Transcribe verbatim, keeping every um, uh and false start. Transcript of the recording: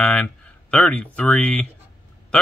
Nine, thirty-three.